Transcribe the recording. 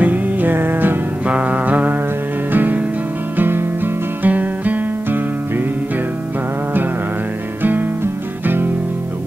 Me and mine. Me and mine.